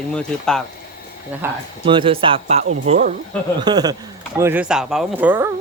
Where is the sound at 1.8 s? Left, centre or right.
Centre.